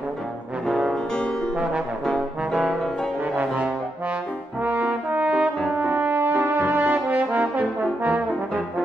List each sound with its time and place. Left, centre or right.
2.5 s brass instrument: centre
3.3 s brass instrument: right
4.6 s french horn: right
6.7 s brass instrument: right